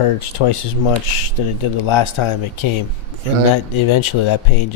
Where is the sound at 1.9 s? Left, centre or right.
Left.